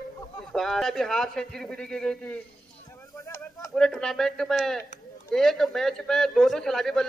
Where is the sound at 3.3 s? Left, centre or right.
Centre.